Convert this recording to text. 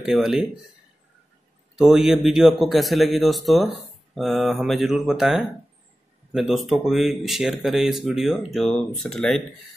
वाली। तो ये वीडियो आपको कैसे लगी दोस्तों, हमें ज़रूर बताएं। अपने दोस्तों को भी शेयर करें इस वीडियो जो सैटेलाइट।